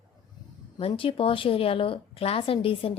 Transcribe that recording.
మంచి పాష్ ఏరియాలో class and decent.